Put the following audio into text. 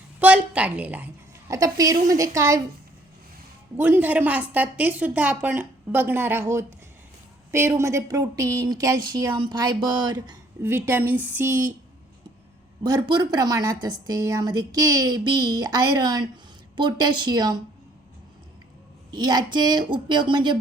Pulp काढलेला आहे. आता पेरूमध्ये काय गुणधर्म असतात ते सुद्धा आपण बघणार आहोत. पेरूमध्ये protein, calcium, fibre, vitamin C भरपूर प्रमाणात असते. यामध्ये K, B, iron, potassium याचे उपयोग म्हणजे.